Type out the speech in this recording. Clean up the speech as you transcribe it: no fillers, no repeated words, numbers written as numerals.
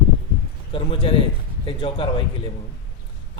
कर्मचारी आहेत त्यांच्यावर कारवाई केली आहे म्हणून.